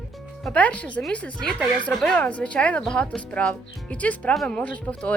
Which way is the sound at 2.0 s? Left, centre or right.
Left.